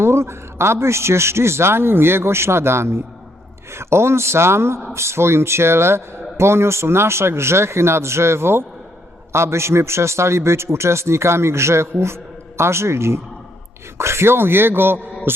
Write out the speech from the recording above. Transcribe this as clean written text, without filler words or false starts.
Abyście szli za Nim Jego śladami. On sam w swoim ciele poniósł nasze grzechy na drzewo, abyśmy przestali być uczestnikami grzechów, a żyli. Krwią Jego.